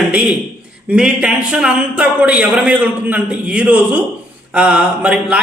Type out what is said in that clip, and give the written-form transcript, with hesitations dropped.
అండి. మీ టెన్షన్ అంతా కూడా ఎవరి మీద ఉంటుందంటే ఈరోజు మరి.